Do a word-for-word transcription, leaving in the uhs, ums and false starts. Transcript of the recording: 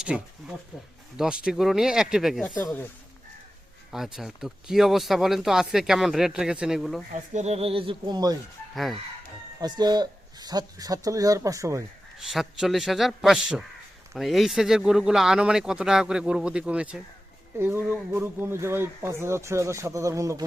দশটা। দশটি গরু নিয়ে একটি প্যাকেজ। একটা প্যাকেট। আচ্ছা, তো কি অবস্থা বলেন তো, আজকে কেমন রেট রেখেছেন এগুলো? আজকে রেট রেখেছি কম ভাই। হ্যাঁ। আজকে সাত সাতচল্লিশ হাজার পাঁচশো ভাই। সাতচল্লিশ হাজার পাঁচশো। মানে এই সাইজের গরুগুলো আনুমানিক কত টাকা করে গরু প্রতি কমেছে? এইগুলো গরু কমেছে ভাই পাঁচ হাজার, ছয় হাজার, সাত হাজার মূল্য।